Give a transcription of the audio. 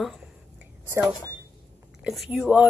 So, if you are